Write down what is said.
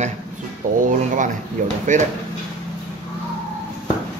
Này, súp tổ luôn các bạn này, nhiều ra phết đấy.